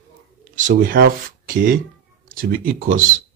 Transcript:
So we have k to be equals.